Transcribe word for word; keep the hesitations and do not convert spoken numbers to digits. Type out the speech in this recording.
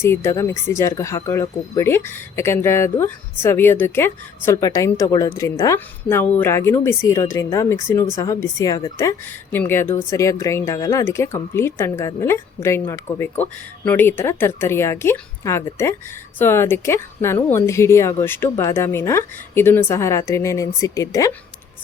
ಇದ್ದಾಗ ಮಿಕ್ಸಿ ಜಾರ್ಗೆ ಹಾಕೊಳ್ಳೋಕೆ ಹೋಗ್ಬೇಡಿ, ಯಾಕೆಂದರೆ ಅದು ಸವಿಯೋದಕ್ಕೆ ಸ್ವಲ್ಪ ಟೈಮ್ ತೊಗೊಳೋದ್ರಿಂದ, ನಾವು ರಾಗಿನೂ ಬಿಸಿ ಇರೋದ್ರಿಂದ ಮಿಕ್ಸಿನೂ ಸಹ ಬಿಸಿ ಆಗುತ್ತೆ, ನಿಮಗೆ ಅದು ಸರಿಯಾಗಿ ಗ್ರೈಂಡ್ ಆಗಲ್ಲ. ಅದಕ್ಕೆ ಕಂಪ್ಲೀಟ್ ತಣ್ಣಗಾದ್ಮೇಲೆ ಗ್ರೈಂಡ್ ಮಾಡ್ಕೋಬೇಕು. ನೋಡಿ, ಈ ಥರ ತರ್ತರಿಯಾಗಿ ಆಗುತ್ತೆ. ಸೊ ಅದಕ್ಕೆ ನಾನು ಒಂದು ಹಿಡಿ ಆಗೋಷ್ಟು ಬಾದಾಮಿನ ಇದನ್ನು ಸಹ ರಾತ್ರಿನೇ ನೆನೆಸಿಟ್ಟಿದ್ದೆ.